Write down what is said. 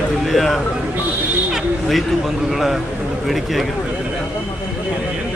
ಜಿಲ್ಲೆಯ ರೈತ ಬಂಧುಗಳ ಒಂದು ಬೇಡಿಕೆಯಾಗಿರ್ತಕ್ಕಂಥ.